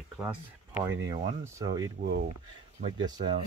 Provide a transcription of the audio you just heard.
Claas Pioneer one, so it will make the sound.